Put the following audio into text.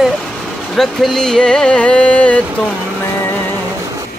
रख लिए तुमने।